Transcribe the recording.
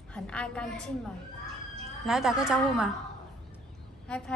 很爱干净嘛。来打个招呼嘛。嗨。